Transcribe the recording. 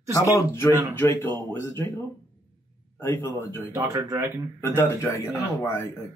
How about Draco? Is it Draco? How you feel about Draco? Dr. Drakken? Dr. Drakken. I don't know why.